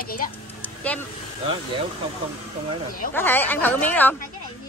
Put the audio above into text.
Chị đó. Cho em Đó, dẻo không không không ấy nè. Có thể ăn thử miếng không?